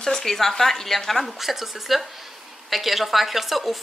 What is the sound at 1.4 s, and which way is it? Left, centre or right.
A woman's voice, centre.